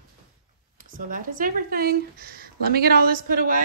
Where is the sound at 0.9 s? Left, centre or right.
Right.